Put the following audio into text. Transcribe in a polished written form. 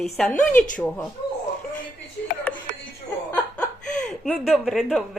Ну нічого. Що, кроме печенька більше нічого. Ну добре.